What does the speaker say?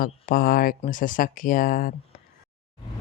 Mag-park ng sasakyan.